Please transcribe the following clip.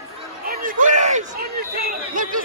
Squeeze!